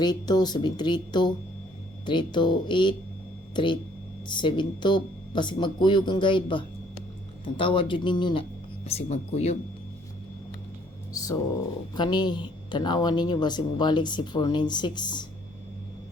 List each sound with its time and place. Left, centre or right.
0.0 s speech: centre
11.1 s speech: centre